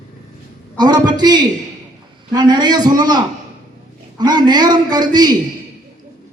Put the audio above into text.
அவரை பற்றி நான் நிறைய சொல்லலாம், ஆனால் நேரம் கருதி.